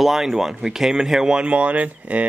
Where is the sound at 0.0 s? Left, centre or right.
Centre.